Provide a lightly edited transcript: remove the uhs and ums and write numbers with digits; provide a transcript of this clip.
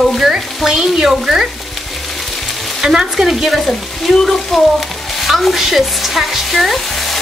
Yogurt, plain yogurt. And that's gonna give us a beautiful, unctuous texture.